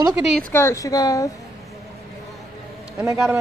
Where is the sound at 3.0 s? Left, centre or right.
Centre.